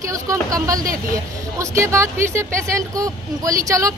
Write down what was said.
के उसको हम कंबल दे दिए। उसके बाद फिर से पेशेंट को बोली चलो।